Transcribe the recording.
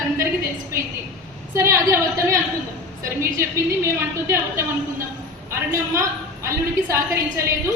అందరికీ తెలిసిపోయింది. సరే, అది అబద్ధమే అనుకుందాం. సరే, మీరు చెప్పింది మేము అంటుంది అబద్ధం అనుకుందాం. అరుణమ్మ అల్లుడికి సహకరించలేదు.